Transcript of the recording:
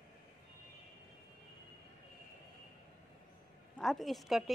अब इस कटिंग।